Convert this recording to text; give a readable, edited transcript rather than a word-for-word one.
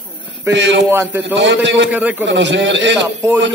Pero ante todo tengo que reconocer el apoyo.